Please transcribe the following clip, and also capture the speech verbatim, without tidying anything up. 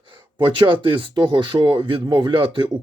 Почати з того, що відмовляти.